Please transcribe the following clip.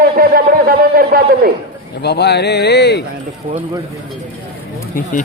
చేసేటప్పుడు సమయం సరిపోతుంది. బాబా అరే. ఫోన్ కూడా.